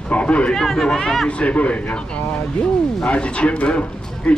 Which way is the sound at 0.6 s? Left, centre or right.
Centre.